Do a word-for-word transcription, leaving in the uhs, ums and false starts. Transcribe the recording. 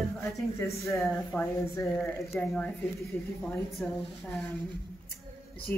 I think this uh, fight is a, a genuine fifty fifty fight, so um, she.